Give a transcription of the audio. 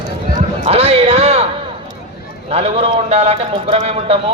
అలా ఈయన నలుగురు ఉండాలంటే ముగ్గురమే ఉంటాము.